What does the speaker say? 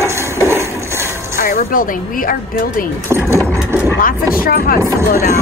All right, we're building. We are building. Lots of straw huts to blow down.